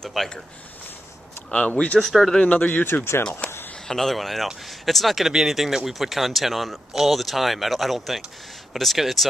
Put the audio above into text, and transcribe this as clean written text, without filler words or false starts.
The Biker. We just started another YouTube channel. Another one, I know. It's not going to be anything that we put content on all the time, I don't think. But it's.